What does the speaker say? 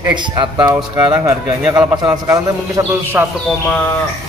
X atau sekarang harganya kalau pasaran sekarang itu mungkin 1,.